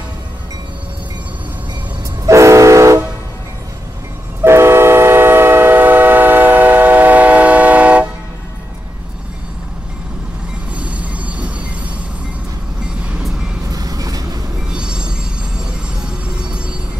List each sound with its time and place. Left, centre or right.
2.2 s train: right
4.4 s train: right; by 8.1 s centre
10.8 s train: centre
13.7 s train: right
14.7 s train: centre